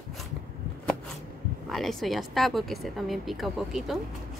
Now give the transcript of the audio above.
Vale, eso ya está, porque este también pica un poquito.